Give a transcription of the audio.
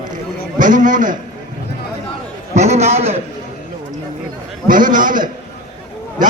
13, 14, 14.